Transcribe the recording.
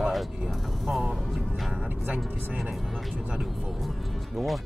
Thì hãng Ford nó định giá, định danh cái xe này nó là chuyên gia đường phố. Đúng rồi.